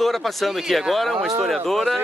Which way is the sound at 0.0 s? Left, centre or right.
Centre.